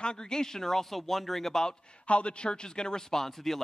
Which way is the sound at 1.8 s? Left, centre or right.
Left.